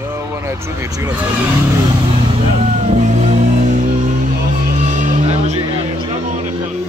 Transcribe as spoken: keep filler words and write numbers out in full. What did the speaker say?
Ovo najčudniji čilac.